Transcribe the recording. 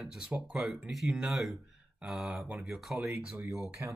To Swapquote, and if you know one of your colleagues or your